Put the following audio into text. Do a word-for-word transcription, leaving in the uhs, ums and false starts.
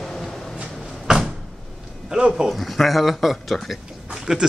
Hello, Paul. Hello, Toki. Good to